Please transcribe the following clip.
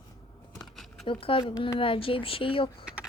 Yok abi, bunun vereceği bir şey yok.